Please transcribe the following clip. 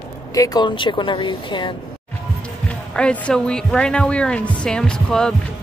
Get Golden Chick whenever you can. Alright, so right now we are in Sam's Club.